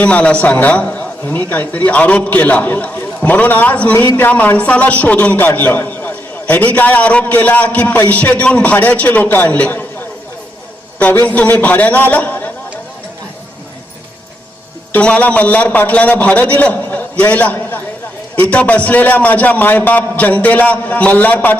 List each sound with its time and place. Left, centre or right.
0.0 s a man's voice: centre
11.0 s a man's voice: left
14.9 s a man's voice: centre